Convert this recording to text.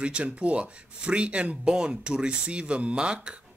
Rich and poor, free and bond, to receive a mark.